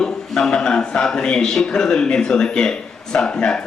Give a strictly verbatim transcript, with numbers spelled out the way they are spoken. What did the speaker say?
ನಮ್ಮನ್ನ ಸಾಧನೆಯ ಶಿಖರದಲ್ಲಿ ನಿಲ್ಲಿಸೋದಕ್ಕೆ ಸಾಧ್ಯ ಆಗ್ತದೆ.